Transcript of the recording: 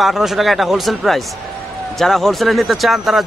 1800 টাকা, এটা wholesale price. যারা হোলসেলে নিতে চান তারা।